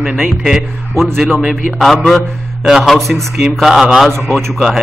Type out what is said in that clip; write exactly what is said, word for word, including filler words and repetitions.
में नहीं थे, उन ज़िलों में भी अब हाउसिंग स्कीम का आगाज़ हो चुका है।